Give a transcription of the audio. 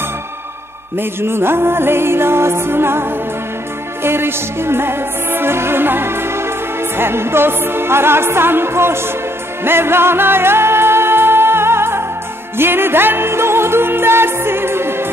Mecnun'a, Leyla'sına, erişilmez sırrına. Sen dost ararsan koş Mevlana'ya. Yeniden doğdum dersin.